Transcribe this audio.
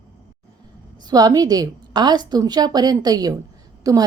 स्वामी देव आज तुमच्यापर्यंत येऊन तुम्हाला.